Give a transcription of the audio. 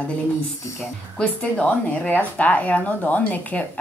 Delle mistiche. Queste donne in realtà erano donne che